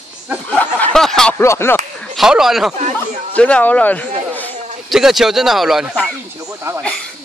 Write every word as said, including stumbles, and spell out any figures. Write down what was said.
好软哦，好软哦，真的好软，这个球真的好软。打硬球不会打软。